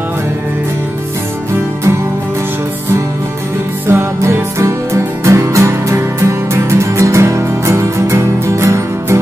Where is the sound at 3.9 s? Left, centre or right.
Right.